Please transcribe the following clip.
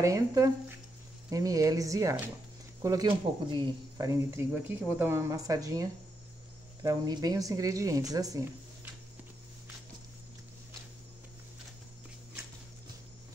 40 ml de água. Coloquei um pouco de farinha de trigo aqui, que eu vou dar uma amassadinha pra unir bem os ingredientes, assim.